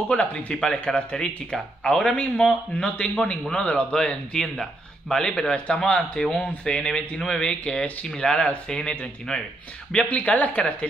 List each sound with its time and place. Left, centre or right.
0.1 s a man's voice: left
9.9 s speech: left